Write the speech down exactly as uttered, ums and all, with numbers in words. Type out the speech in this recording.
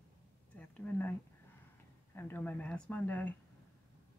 It's after midnight. I'm doing my Mask Monday.